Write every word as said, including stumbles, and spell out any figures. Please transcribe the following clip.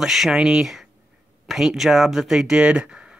The shiny paint job that they did.